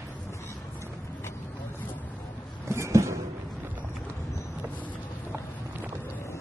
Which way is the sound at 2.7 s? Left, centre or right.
Right.